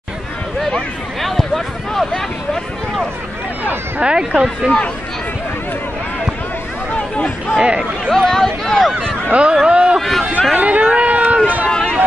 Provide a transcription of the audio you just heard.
All right, Colton. Good kick. Go, Allie, go! Oh, turn it around.